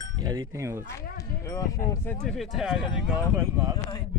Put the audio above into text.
E ali tem outro. Eu acho uns R$ 120 ali nova, nada.